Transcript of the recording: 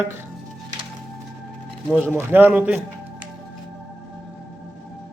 Можемо глянути.